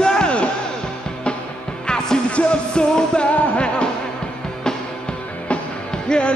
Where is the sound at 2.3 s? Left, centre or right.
Left.